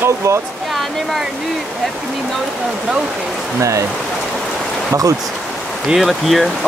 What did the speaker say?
Ook wat? Ja, nee, maar nu heb ik het niet nodig dat het droog is. Nee. Maar goed, heerlijk hier.